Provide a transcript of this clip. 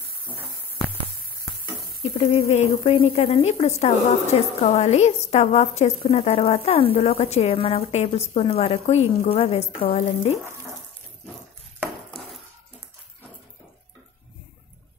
ఇప్పుడు ఇవి వేగిపోయినాయి కదండి. ఇప్పుడు స్టవ్ ఆఫ్ చేసుకోవాలి. స్టవ్ ఆఫ్ చేసుకున్న తర్వాత అందులో మనకు టేబుల్ స్పూన్ వరకు ఇంగువ వేసుకోవాలండి.